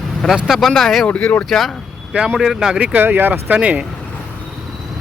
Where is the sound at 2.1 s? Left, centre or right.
Centre.